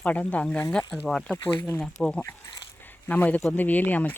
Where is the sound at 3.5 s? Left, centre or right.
Left.